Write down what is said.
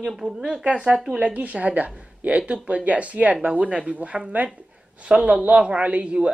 Menyempurnakan satu lagi syahadah, iaitu penyaksian bahawa Nabi Muhammad sallallahu alaihi.